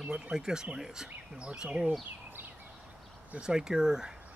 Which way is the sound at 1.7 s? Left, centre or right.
Right.